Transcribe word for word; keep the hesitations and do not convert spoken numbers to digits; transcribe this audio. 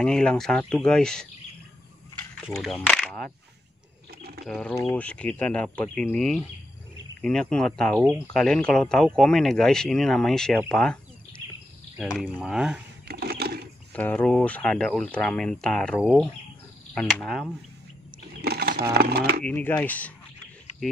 Hilang satu guys. Tuh udah empat. Terus kita dapat ini. Ini aku nggak tahu. Kalian kalau tahu komen ya guys. Ini namanya siapa? Ada lima. Terus ada Ultraman Taro enam. Sama ini guys.